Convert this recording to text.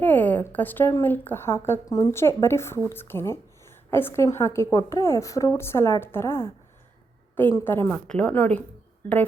Custard milk ಹಾಕೋಕ್ಕೆ ಮುಂಚೆ ಬರೀ ಫ್ರೂಟ್ಸ್ಗೆ ಐಸ್ ಕ್ರೀಮ್ ಹಾಕಿ ಕೊಟ್ಟರೆ ಫ್ರೂಟ್ ಸಲಾಡ್ ಥರ ತಿಂತಾರೆ ಮಕ್ಕಳು. ನೋಡಿ, ಡ್ರೈ.